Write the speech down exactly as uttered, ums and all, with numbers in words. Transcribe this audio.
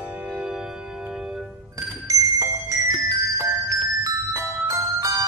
(no speech)